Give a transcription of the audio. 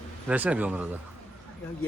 Versene bir 10 lira da. Ya.